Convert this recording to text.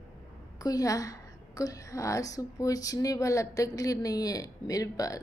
कोई आंसू पोंछने वाला तक नहीं है मेरे पास।